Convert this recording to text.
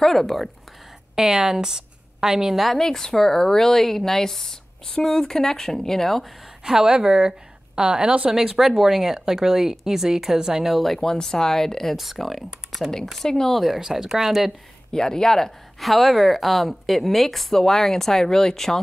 Protoboard. And I mean, that makes for a really nice, smooth connection, you know? However, and also it makes breadboarding it like really easy because I know like one side it's going, sending signal, the other side's grounded, yada yada. However, it makes the wiring inside really